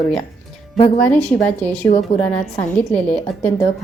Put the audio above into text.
करूया. भगवान शिवाचे शिवपुराणात सांगितलेले अत्यंत.